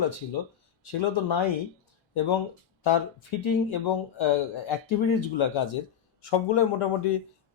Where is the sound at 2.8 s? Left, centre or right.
Left.